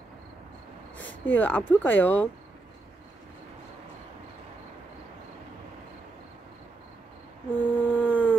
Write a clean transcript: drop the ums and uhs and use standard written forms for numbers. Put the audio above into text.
이거 아플까요?